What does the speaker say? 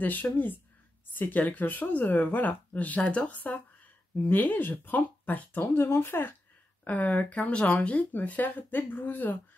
Des chemises. C'est quelque chose, voilà, j'adore ça. Mais je prends pas le temps de m'en faire. Comme j'ai envie de me faire des blouses.